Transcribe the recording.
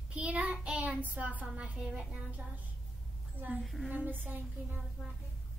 Peanut and sloth are my favorite now, Josh. Because I remember saying peanut was my favorite.